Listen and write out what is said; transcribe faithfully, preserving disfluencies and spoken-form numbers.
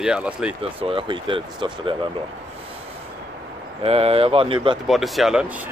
Jävla sliten så jag skiter i det till största delen ändå. Eh, jag vann ju Better Bodies Challenge.